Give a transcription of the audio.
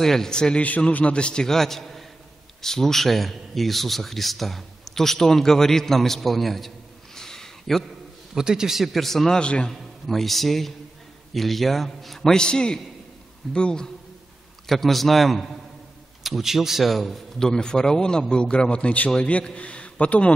Цели еще нужно достигать, слушая Иисуса Христа. То, что Он говорит нам исполнять. И вот эти все персонажи, Моисей, Илья. Моисей был, как мы знаем, учился в доме фараона, был грамотный человек. Потом он